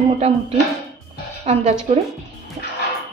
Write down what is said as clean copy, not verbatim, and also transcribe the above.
মোটামুটি আন্দাজ করে।